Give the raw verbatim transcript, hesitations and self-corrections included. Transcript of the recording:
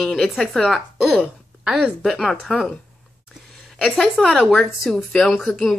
It takes a lot. Ugh, I just bit my tongue. It takes a lot of work to film cooking.